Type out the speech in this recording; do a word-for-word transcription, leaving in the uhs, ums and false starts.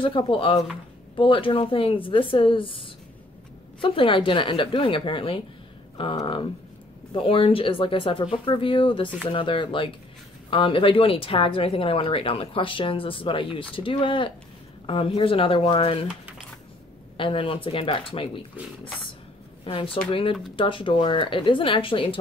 Here's a couple of bullet journal things. This is something I didn't end up doing, apparently. Um, the orange is, like I said, for book review. This is another, like, um, if I do any tags or anything and I want to write down the questions, this is what I use to do it. Um, here's another one. And then once again, back to my weeklies. And I'm still doing the Dutch door. It isn't actually until